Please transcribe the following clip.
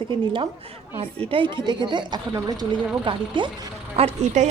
থেকে নিলাম। আর এটাই খেতে খেতে এখন আমরা চলে যাব গাড়িতে। আর এটাই।